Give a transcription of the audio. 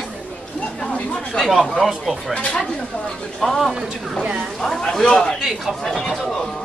From North Friend. ああ、こっち。 Yeah. で、カップ。